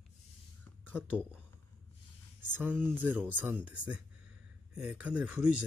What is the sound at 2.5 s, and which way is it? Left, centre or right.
Speech, centre.